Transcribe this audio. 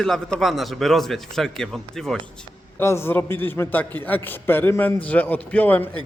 Lawetowana, żeby rozwiać wszelkie wątpliwości. Teraz zrobiliśmy taki eksperyment, że odpiąłem.